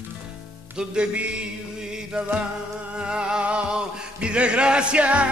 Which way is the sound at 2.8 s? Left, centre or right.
Centre.